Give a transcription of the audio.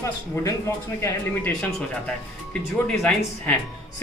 पास wooden blocks में क्या है, लिमिटेशंस हो जाता है कि जो डिज़ाइंस हैं।